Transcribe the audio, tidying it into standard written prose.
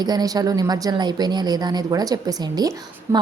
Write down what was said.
గణేశాలు నిమజ్జనాలు అయిపోయినాయా లేదా అనేది కూడా చెప్పేసేయండి. మా.